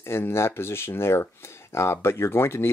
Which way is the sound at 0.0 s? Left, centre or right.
Left.